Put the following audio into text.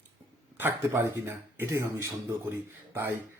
থাকতে পারে কিনা এটাই আমি সন্দেহ করি। তাই।